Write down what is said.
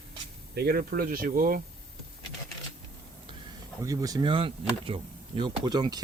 베개를 풀어주시고 여기 보시면 이쪽 이 고정 키.